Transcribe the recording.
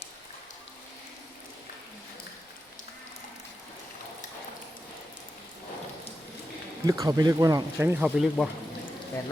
ลึกเข้าไปลึกบ่น้องแข็งเข้าไปลึกบ่